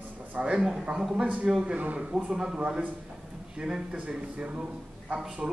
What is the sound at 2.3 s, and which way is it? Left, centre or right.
A man's voice, centre.